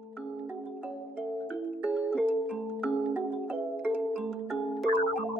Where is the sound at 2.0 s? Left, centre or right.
Right.